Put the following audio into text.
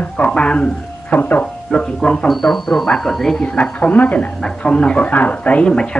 ក៏បានសុំទោស លោកជង្គង់សុំទោស ព្រោះបាទកុសរាជាស្ដេចធំណា ស្ដេចធំក្នុងកុសាវតីមួយ។